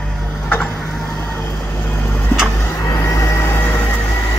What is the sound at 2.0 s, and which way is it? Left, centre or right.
Vehicle, left.